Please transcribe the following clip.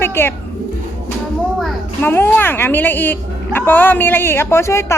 ไปเก็บ มะม่วง มะม่วงอ่ะมีอะไรอีกอโปมีอะไรอีกอโปช่วยตอบ